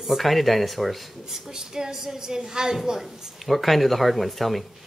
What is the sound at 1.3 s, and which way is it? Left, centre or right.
A woman's voice, right.